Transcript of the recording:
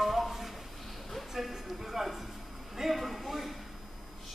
Голова будет с этой стороны, без разницы. Левой рукой.